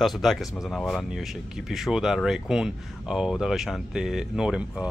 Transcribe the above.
تاسو دا قسمه ځناوران نیوی شئ، کی پیشو دا، ریکون او دغه شانتې نور.